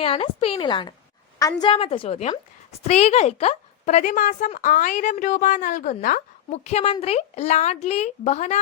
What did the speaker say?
സ്പെയിനിലാണ്. അഞ്ചാമത്തെ ചോദ്യം, സ്ത്രീകൾക്ക് പ്രതിമാസം 1000 രൂപ നൽകുന്ന മുഖ്യമന്ത്രി ലാഡ്ലി ബഹന